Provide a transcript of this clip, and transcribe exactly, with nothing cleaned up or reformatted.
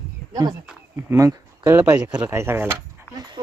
मग कळलं पाहिजे खरं काय सगळ्याला.